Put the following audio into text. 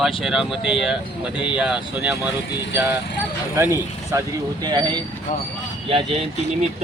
शहरामध्ये या सोन्या मारुतीच्या ठिकाणी साजरी होते आहे. या जयंतीनिमित्त.